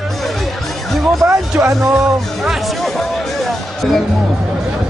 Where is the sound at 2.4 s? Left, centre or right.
Centre.